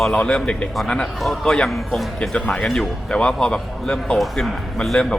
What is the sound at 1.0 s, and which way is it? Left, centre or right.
Speech, centre.